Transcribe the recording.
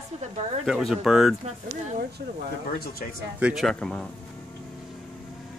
With a bird. That was a bird. Every once in a while. The birds will chase them. They check them out.